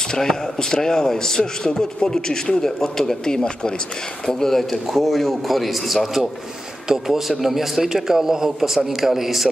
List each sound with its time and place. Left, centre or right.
0.1 s a man's voice: centre